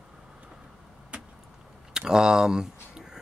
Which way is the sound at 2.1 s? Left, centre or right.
Centre.